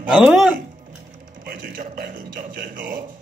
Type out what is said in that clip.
Vậy thì các bạn đừng chậm trễ nữa.